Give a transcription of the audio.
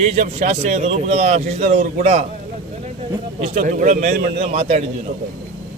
BJP ಶಾಸಕ ರೂಪಕಲಾ ಶಶಿಧರ್ ಅವರು ಕೂಡ ಇಷ್ಟೊತ್ತು ಕೂಡ ಮ್ಯಾನೇಜ್ಮೆಂಟ್ ಮಾತಾಡಿದ್ವಿ ನಾವು.